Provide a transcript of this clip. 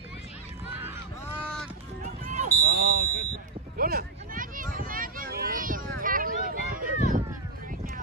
Oh, good. Go now.